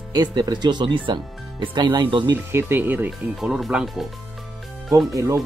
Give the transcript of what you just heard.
Este precioso Nissan Skyline 2000 GTR en color blanco con el logo.